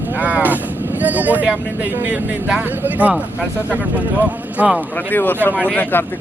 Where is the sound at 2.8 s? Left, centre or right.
Right.